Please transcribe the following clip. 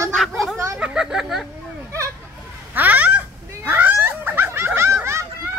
Ha? Ha?